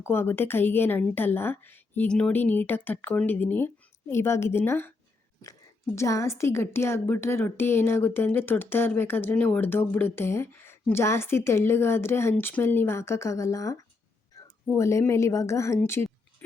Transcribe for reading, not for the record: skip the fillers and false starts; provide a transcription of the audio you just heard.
ಆಗುತ್ತೆ, ಕೈಗೇನು ಅಂಟಲ್ಲ. ಈಗ ನೋಡಿ, ನೀಟಾಗಿ ತಟ್ಕೊಂಡಿದ್ದೀನಿ. ಇವಾಗ ಇದನ್ನು ಜಾಸ್ತಿ ಗಟ್ಟಿ ಆಗಿಬಿಟ್ರೆ ರೊಟ್ಟಿ ಏನಾಗುತ್ತೆ ಅಂದರೆ ತೊಡ್ತಾ ಇರಬೇಕಾದ್ರೇ ಒಡೆದೋಗ್ಬಿಡುತ್ತೆ. ಜಾಸ್ತಿ ತೆಳ್ಳಗಾದರೆ ಹಂಚ್ ಮೇಲೆ ನೀವು ಹಾಕೋಕ್ಕಾಗಲ್ಲ. ಒಲೆ ಮೇಲೆ ಇವಾಗ ಹಂಚಿ.